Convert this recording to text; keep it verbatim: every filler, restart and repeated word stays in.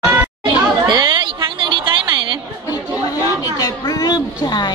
เอออีกครั้งหนึ่งดีใจไหมเนี่ย ดีใจดีใจปลื้มใจ